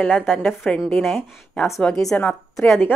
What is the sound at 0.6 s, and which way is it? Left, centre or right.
Speech, left.